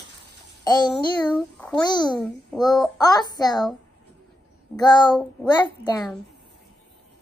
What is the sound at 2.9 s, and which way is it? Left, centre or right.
Speech, centre.